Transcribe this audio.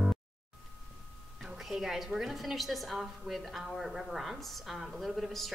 Okay guys, we're gonna finish this off with our reverence, a little bit of a stretch.